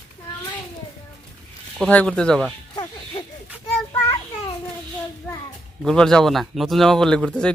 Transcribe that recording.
কোথায় ঘুরতে যাবা? ঘুরবার যাবো না, নতুন জামা পরলে ঘুরতে যাই।